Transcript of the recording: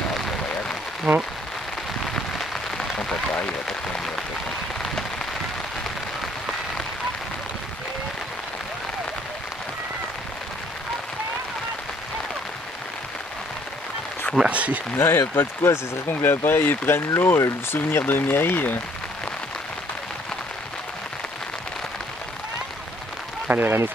Ah, c'est royal, hein. Son papa, il va pas trop aimer la. Je vous remercie. Non, il n'y a pas de quoi, c'est très con que l'appareil il prenne l'eau, le souvenir de mairie. Allez, à la.